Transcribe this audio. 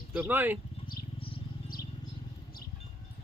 เติมหน่อย